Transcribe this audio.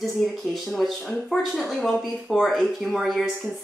Disney vacation, which unfortunately won't be for a few more years.